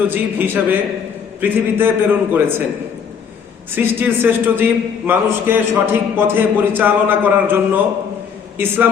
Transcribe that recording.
জীব হিসাবে পৃথিবীতে প্রেরণ করেছেন। সৃষ্টির শ্রেষ্ঠ জীব মানুষকে সঠিক পথে পরিচালনা করার জন্য ইসলাম।